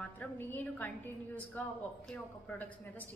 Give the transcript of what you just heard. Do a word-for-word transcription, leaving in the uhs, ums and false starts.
మాత్రం నేను కంటిన్యూస్గా ఒకే ఒక ప్రొడక్ట్స్ మీద స్టిక్.